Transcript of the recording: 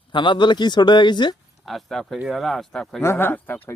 ঠান্ডার দলে কি ছোট হয়ে গেছে? আস্তা খাইয়ারা, আস্তা খাইয়ারা, আস্তা।